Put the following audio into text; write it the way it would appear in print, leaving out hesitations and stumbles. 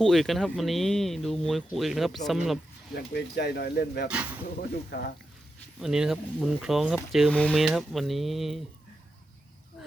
คู่เอกกันนะครับ วันนี้ดูมวยคู่เอกนะครับสำหรับ ยังเกรงใจหน่อยเล่นแบบโอ้ยลูกค้า วันนี้นะครับบุญครองครับเจอโมเมครับ วันนี้